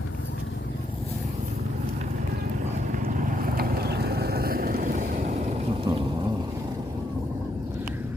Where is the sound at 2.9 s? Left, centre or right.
Right.